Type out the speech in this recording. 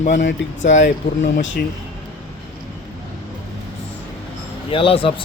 बायोटिकचं आहे पूर्ण मशीन. याला.